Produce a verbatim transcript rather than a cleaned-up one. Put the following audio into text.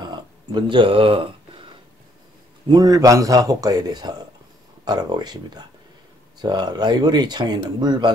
먼저 물반사 효과에 대해서 알아보겠습니다. 자, 라이브러리 창에 있는 물반